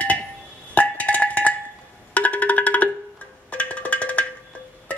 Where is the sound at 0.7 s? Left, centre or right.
Left.